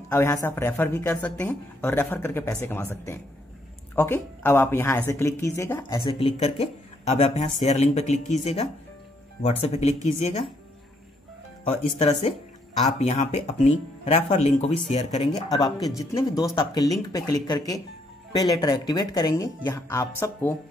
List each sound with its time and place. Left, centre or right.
0.1 s speech: centre
11.6 s speech: left